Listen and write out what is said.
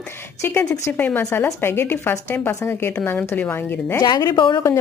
Chicken 65 masala, spaghetti first time பசங்க கேட்டிருந்தாங்கன்னு சொல்லி வாங்கியிருந்தேன். ஜாகரி பவுடர் கொஞ்சம்.